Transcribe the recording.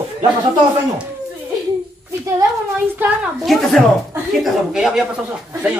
Ya pasó todo, señor. Sí. Mi teléfono ahí está en la bolsa. Quíteselo, quíteselo, porque ya pasó todo. Señor.